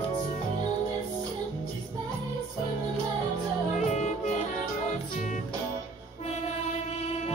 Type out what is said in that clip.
To fill this empty space with a letter, who can I run to when I need?